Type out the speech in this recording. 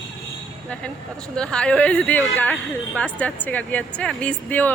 দেখেন কত সুন্দর হাইওয়ে দিয়ে বাস যাচ্ছে, গাড়ি যাচ্ছে, আর নিচ দিয়েও।